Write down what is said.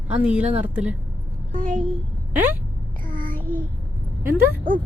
ആ നീല നിറത്തില്. എന്ത്?